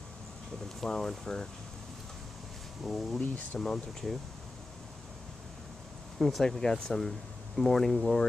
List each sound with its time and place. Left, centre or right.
0.7 s speech: centre
2.8 s speech: centre
6.1 s speech: centre
6.4 s speech: centre